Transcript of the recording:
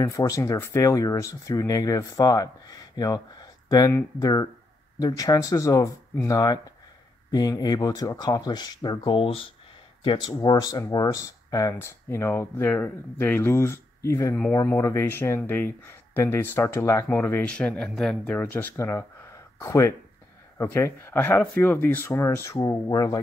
Reinforcing their failures through negative thought, then their chances of not being able to accomplish their goals gets worse and worse, and they lose even more motivation. Then they start to lack motivation, and then they're just gonna quit. Okay, I had a few of these swimmers who were like